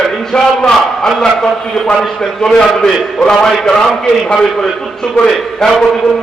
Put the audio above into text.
ইনশাআল্লাহ আল্লাহর তরফ থেকে পানিশমেন্ট চলে আসবে। ওলামায়ে কেরামকে এইভাবে করে তুচ্ছ করে হেয় প্রতিপন্ন।